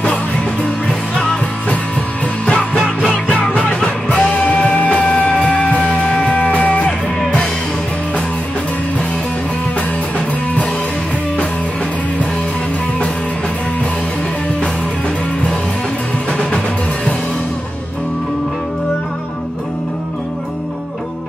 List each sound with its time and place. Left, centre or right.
0.8 s music: centre
2.4 s music: left
3.8 s music: left
6.3 s music: left
9.8 s music: left